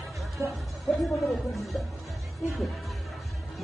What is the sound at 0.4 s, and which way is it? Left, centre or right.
Speech, right.